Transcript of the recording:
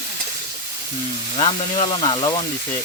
রান্ধনি ভালো না, লবণ দিছে।